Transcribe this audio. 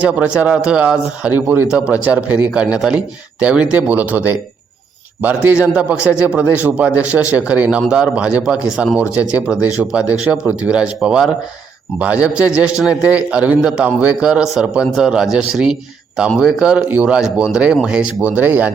प्रचारार्थ आज हरिपूर इथं प्रचार फेरी काढण्यात आली, त्यावेळी ते बोलत होते. भारतीय जनता पक्षाचे प्रदेश उपाध्यक्ष शेखर इनामदार, भाजपा किसान मोर्चाचे प्रदेश उपाध्यक्ष पृथ्वीराज पवार, भाजपचे ज्येष्ठ नेते अरविंद तांबवेकर, सरपंच राजश्री तांबवेकर, युवराज बोंद्रे, महेश बोंद्रे.